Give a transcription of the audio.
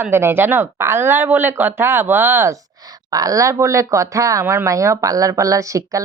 নেই জানো, পার্লার বলে কথা বস, পার্লার বলে কথা। আমার মাইয়াও পার্লার পার্লার শিক্ষা।